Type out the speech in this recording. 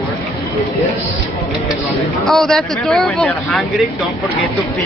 Oh, that's adorable. When they're hungry, don't forget to feed.